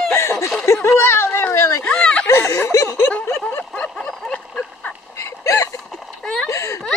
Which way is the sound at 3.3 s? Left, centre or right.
Left.